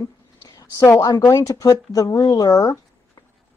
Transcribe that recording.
So I'm going to put the ruler.